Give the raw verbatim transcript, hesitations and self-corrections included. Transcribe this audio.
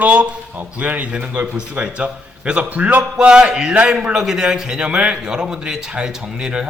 어, 구현이 되는 걸 볼 수가 있죠. 그래서 블럭과 inline block에 대한 개념을 여러분들이 잘 정리를.